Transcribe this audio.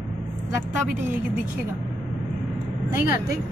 लगता भी नहीं है कि दिखेगा। नहीं कार्तिक?